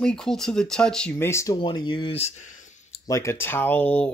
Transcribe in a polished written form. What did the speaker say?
Cool to the touch. You may still want to use like a towel.